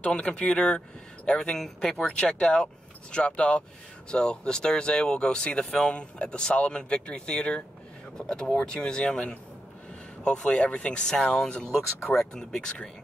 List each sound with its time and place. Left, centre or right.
0.0 s speech: centre